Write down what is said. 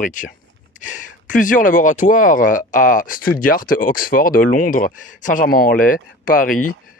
Plusieurs laboratoires à Stuttgart, Oxford, Londres, Saint-Germain-en-Laye, Paris,